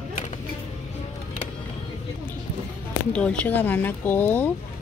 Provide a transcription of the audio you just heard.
Dolce Gabbana Gold.